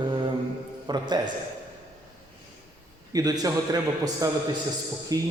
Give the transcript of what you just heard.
протези. І до цього треба поставитися спокійно.